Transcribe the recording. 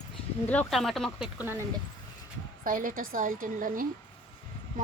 ఇందులో ఒక టమాటా మొక్క పెట్టుకున్నానండి, 5 లీటర్స్ ఆయిల్ టిన్లోని.